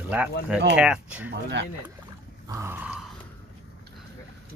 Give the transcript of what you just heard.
Lát the cat. Bự à.